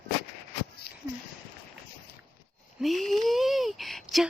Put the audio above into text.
นี่เจอ